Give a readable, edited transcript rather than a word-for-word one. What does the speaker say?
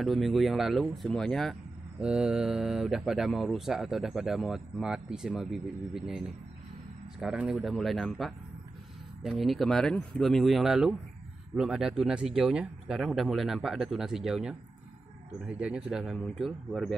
2 minggu yang lalu semuanya udah pada mau rusak atau udah pada mau mati semua bibit-bibitnya ini. Sekarang ini udah mulai nampak. Yang ini kemarin 2 minggu yang lalu belum ada tunas hijaunya, sekarang udah mulai nampak ada tunas hijaunya. Tunas hijaunya sudah mulai muncul, luar biasa.